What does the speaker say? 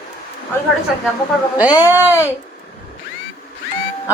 ওই ঘরে চল যা, বকর বকর। এই।